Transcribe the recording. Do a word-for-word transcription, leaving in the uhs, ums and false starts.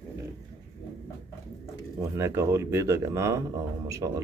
وهناك اهو البيض يا جماعة اهو ما شاء الله.